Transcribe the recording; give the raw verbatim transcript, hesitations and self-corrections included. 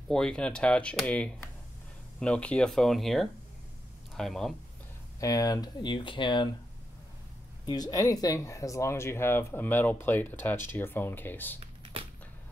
Or you can attach a Nokia phone here. Hi, Mom. And you can use anything as long as you have a metal plate attached to your phone case.